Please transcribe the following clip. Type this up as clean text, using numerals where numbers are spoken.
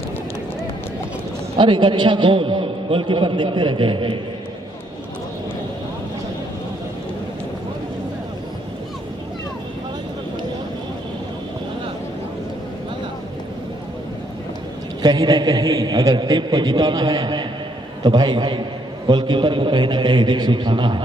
और एक अच्छा गोल, गोलकीपर देखते रह गए। कहीं ना कहीं अगर टीम को जिताना है तो भाई गोलकीपर को कहीं ना कहीं रिस्क उठाना है।